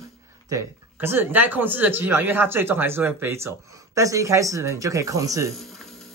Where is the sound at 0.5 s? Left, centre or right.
Centre.